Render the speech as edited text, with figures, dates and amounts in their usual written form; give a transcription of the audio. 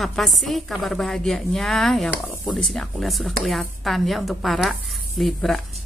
Apa sih kabar bahagianya? Ya, walaupun di sini aku lihat sudah kelihatan ya untuk para Libra.